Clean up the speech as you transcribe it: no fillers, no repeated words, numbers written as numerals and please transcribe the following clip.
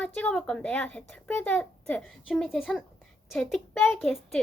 찍어볼 건데요. 제 특별 게스트